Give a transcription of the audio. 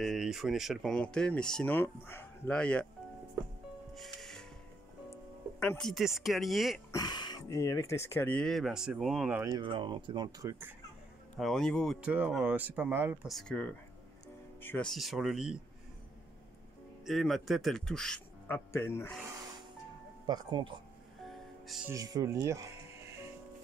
Et il faut une échelle pour monter, mais sinon, là, il y a un petit escalier. Et avec l'escalier, ben c'est bon, on arrive à monter dans le truc. Alors au niveau hauteur, c'est pas mal parce que je suis assis sur le lit et ma tête, elle touche à peine. Par contre, si je veux lire,